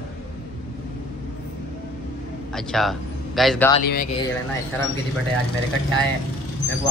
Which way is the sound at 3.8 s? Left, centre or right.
Left.